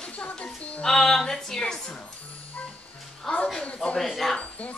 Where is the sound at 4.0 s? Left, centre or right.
Centre.